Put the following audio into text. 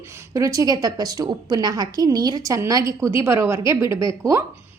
ರುಚಿಗೆ ತಕ್ಕಷ್ಟು ಉಪ್ಪನ್ನು ಹಾಕಿ ನೀರು ಚೆನ್ನಾಗಿ ಕುದಿ ಬರೋವರೆಗೆ ಬಿಡಬೇಕು.